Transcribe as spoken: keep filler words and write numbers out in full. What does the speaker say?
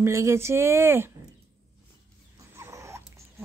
লেগেছে।